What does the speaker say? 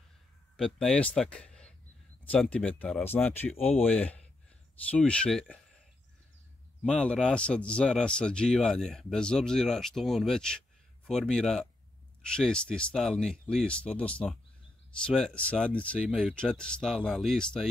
15 cm. Znači, ovo je suviše mal rasad za rasađivanje, bez obzira što on već formira šesti stalni list, odnosno sve sadnice imaju 4 stalna lista.